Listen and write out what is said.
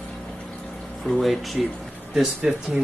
For way cheap. This 15.